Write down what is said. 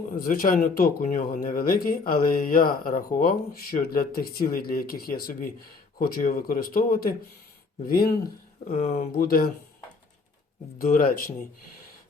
Звичайно, ток у нього невеликий, але я рахував, що для тих цілей, для яких я собі хочу його використовувати, він буде доречний.